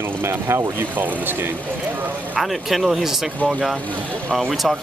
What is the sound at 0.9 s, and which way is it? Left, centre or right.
Speech, right.